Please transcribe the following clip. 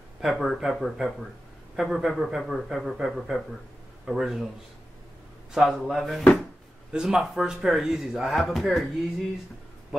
Pepper, pepper, pepper. Pepper, pepper, pepper, pepper, pepper, pepper. Originals. Size 11. This is my first pair of Yeezys. I have a pair of Yeezys, but